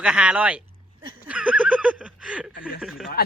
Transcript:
ก็ 500 อัน